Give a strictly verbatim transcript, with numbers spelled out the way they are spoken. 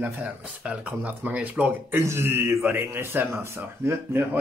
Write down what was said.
Mina fans, välkomna till Manges blogg. Oj, vad länge sedan alltså. Nu, nu har